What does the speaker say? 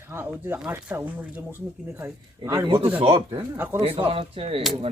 ওই যে আঁশটা অন্য যে মৌসুমে কিনে খাই, আঁশ ভর্তি থাকে। কত সফট, হ্যাঁ না? আর কত soft। হচ্ছে।